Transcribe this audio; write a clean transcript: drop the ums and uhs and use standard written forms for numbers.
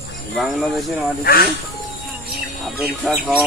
বাংলাদেশের মাটিতে আপেল চাষ হওয়া।